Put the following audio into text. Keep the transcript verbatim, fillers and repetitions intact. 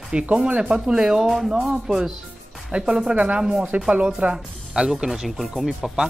¿Y cómo le fue a tu León? No, pues ahí para la otra ganamos, ahí para la otra. Algo que nos inculcó mi papá.